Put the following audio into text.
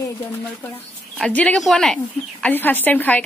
জন্মৰ পৰা। আজিলৈকে পোৱা নাই, আজি ফাৰ্ষ্ট টাইম খাই।